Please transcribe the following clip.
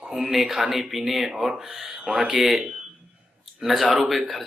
घूमने, खाने पीने और वहाँ के नज़ारों पे खर्च।